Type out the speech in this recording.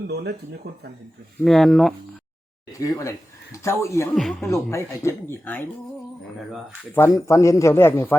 โดนแล้วจะมีคนฝันเห็นเพิ่น แม่นเนาะ ถือว่าไดเจ้าเอียงโรคภัยไข้เจ็บมันสิหายบ่ แต่ว่า ฝันเห็นเที่ยวแรกนี่ฝั